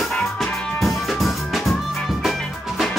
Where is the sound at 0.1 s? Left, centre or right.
Centre.